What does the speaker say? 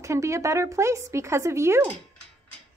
Can be a better place because of you.